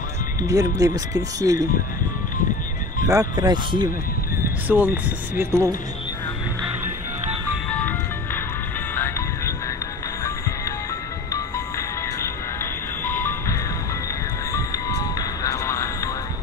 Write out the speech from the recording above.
Вербное воскресенье. Как красиво. Солнце светло.